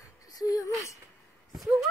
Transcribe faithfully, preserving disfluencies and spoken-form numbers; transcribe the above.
Subimos.